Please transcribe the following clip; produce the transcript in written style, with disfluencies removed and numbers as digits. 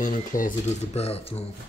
Linen closet is the bathroom.